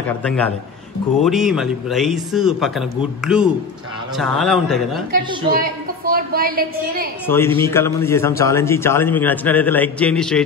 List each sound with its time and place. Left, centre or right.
0.0 s a man's voice: centre
5.1 s a woman's voice: right
7.2 s a man's voice: centre